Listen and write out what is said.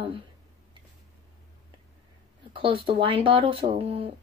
Close the wine bottle so it won't.